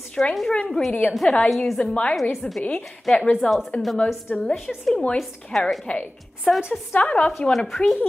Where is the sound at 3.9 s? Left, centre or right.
Left.